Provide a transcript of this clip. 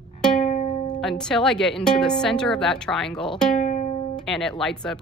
Until I get into the center of that triangle and it lights up